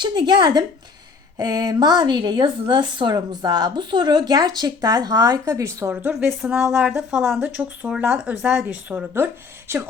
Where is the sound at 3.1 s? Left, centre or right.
Right.